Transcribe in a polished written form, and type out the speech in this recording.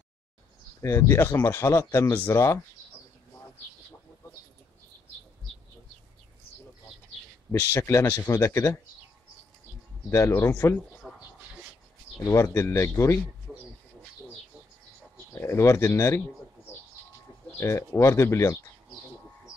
دي آخر مرحلة تم الزراعة بالشكل اللي إحنا شايفينه ده كده. ده القرنفل، الورد الجوري، الورد الناري، ورد البليانطة.